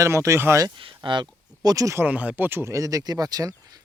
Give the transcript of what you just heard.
মতোই হয়, প্রচুর ফলন হয়, প্রচুর। এই যে দেখতে পাচ্ছেন।